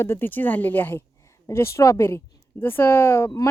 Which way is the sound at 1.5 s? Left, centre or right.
Left.